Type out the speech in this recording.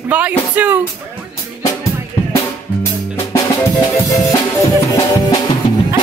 Volume 2.